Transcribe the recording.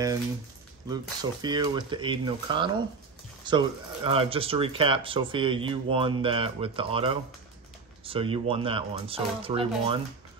And Luke Sophia with the Aidan O'Connell. So just to recap, Sophia, you won that with the auto. So you won that one. So 3-1.